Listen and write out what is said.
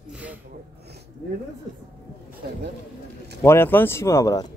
Variantlar nechik bunga, брат?